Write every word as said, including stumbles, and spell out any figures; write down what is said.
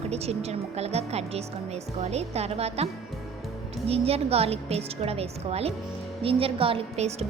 ఒకటి చిన్న చిన్న ముక్కలుగా కట్ చేసుకొని వేసుకోవాలి. తర్వాత ginger garlic paste కూడా వేసుకోవాలి. Ginger garlic paste.